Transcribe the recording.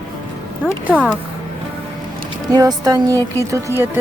Ну так. І останній, який тут є.